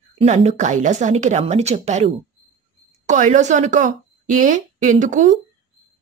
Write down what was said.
నన్ను కైలాసానికి రమ్మని చెప్పారు. కైలాసానికా? ఏ, ఎందుకు?